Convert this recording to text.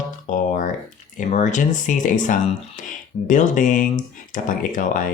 or emergency sa isang building kapag ikaw ay